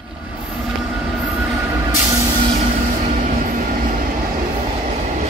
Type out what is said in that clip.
(no speech)